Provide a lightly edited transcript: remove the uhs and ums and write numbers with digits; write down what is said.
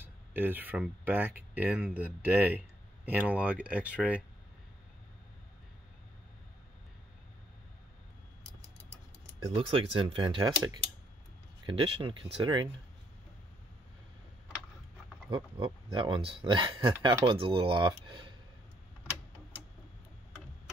Is from back in the day. Analog X-ray. It looks like it's in fantastic condition considering. Oh, that one's a little off.